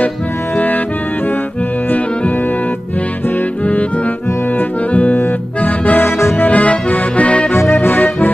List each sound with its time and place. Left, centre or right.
4.6 s accordion: left
5.9 s accordion: left
6.4 s accordion: left
7.7 s accordion: left